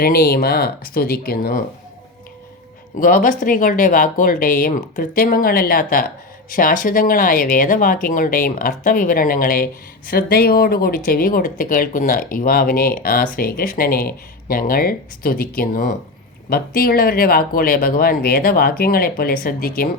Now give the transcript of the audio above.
പ്രണീമ സ്തുതിക്കുന്നു. ഗോപസ്ത്രീകളുടെ വാക്കുകളുടെയും കൃത്രിമങ്ങളല്ലാത്ത ശാശ്വതങ്ങളായ വേദവാക്യങ്ങളുടെയും അർത്ഥവിവരണങ്ങളെ ശ്രദ്ധയോടുകൂടി ചെവി കൊടുത്ത് കേൾക്കുന്ന യുവാവിനെ, ആ ശ്രീകൃഷ്ണനെ ഞങ്ങൾ സ്തുതിക്കുന്നു. ഭക്തിയുള്ളവരുടെ വാക്കുകളെ ഭഗവാൻ വേദവാക്യങ്ങളെപ്പോലെ ശ്രദ്ധിക്കും.